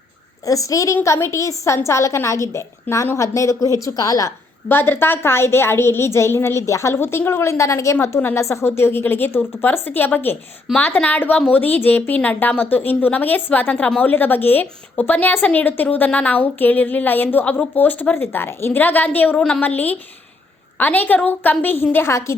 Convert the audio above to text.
Steering committee ಸಂಚಾಲಕನಾಗಿದ್ದೆ. ನಾನು 15ಕ್ಕೂ ಹೆಚ್ಚು ಕಾಲ ಭದ್ರತಾ ಕಾಯ್ದೆ ಅಡಿಯಲ್ಲಿ ಜೈಲಿನಲ್ಲಿದ್ದೆ. ಹಲವು ತಿಂಗಳುಗಳಿಂದ ನನಗೆ ಮತ್ತು ನನ್ನ ಸಹೋದ್ಯೋಗಿಗಳಿಗೆ ತುರ್ತು ಪರಿಸ್ಥಿತಿಯ ಬಗ್ಗೆ ಮಾತನಾಡುವ ಮೋದಿ, ಜೆಪಿ ನಡ್ಡಾ ಮತ್ತು ಇಂದು ನಮಗೆ ಸ್ವಾತಂತ್ರ್ಯ ಮೌಲ್ಯದ ಬಗ್ಗೆ ಉಪನ್ಯಾಸ ನೀಡುತ್ತಿರುವುದನ್ನು ನಾವು ಕೇಳಿರಲಿಲ್ಲ ಎಂದು ಅವರು ಪೋಸ್ಟ್ ಬರೆದಿದ್ದಾರೆ. ಇಂದಿರಾ ಗಾಂಧಿಯವರು ನಮ್ಮಲ್ಲಿ ಅನೇಕರು ಕಂಬಿ ಹಿಂದೆ ಹಾಕಿ.